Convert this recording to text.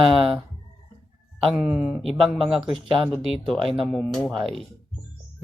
Ang ibang mga Kristiyano dito ay namumuhay.